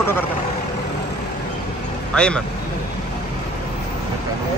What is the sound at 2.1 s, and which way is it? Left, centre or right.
Speech, centre.